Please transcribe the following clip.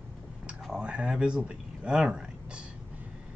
All I have is a leave. All right.